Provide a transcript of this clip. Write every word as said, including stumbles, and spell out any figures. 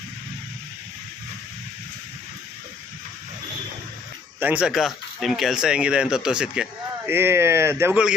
Thanks ಅಕ್ಕ, ನಿಮ್ಮ ಕೆಲಸ ಹೆಂಗಿದೆ ಅಂತ ತೋರಿಸಿದ್ಕೆ. ಈ ದೆವ್ಗಳಿಗೆ.